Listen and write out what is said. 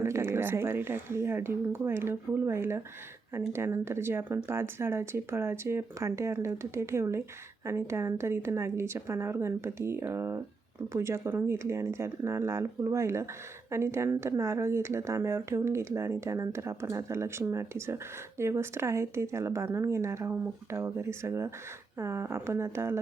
टाकलं, सुपारी टाकली, हळदी कुंकू वाहिलं, फूल वाहिलं आणि त्यानंतर जे आपण 5 झाडाचे फळाचे फांटे आणले होते ते ठेवले आणि त्यानंतर इथं नागलीच्या पानावर गणपती पूजा करून घेतली आणि त्यांना लाल फूल वाहिलं आणि त्यानंतर नारळ घेतलं, तांब्यावर ठेवून घेतलं आणि त्यानंतर आपण आता लक्ष्मी मातेचं जे वस्त्र आहे ते त्याला बांधून घेणार आहोत, मुकुटा वगैरे सगळं. आपण आता.